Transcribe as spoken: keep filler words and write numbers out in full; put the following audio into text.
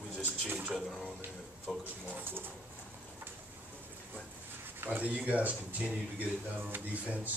We just cheer each other on and focus more on football. I think you guys continue to get it done on defense.